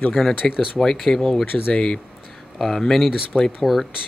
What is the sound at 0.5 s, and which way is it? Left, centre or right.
Speech, centre.